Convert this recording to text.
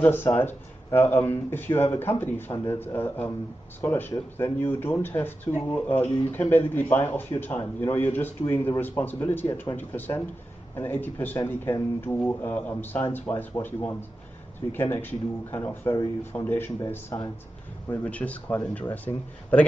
Other side, if you have a company-funded scholarship, then you don't have to, you can basically buy off your time. You know, you're just doing the responsibility at 20%, and 80% he can do science-wise what he wants. So you can actually do kind of very foundation-based science, which is quite interesting. But